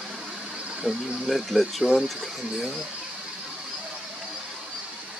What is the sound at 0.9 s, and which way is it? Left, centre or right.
Speech, right.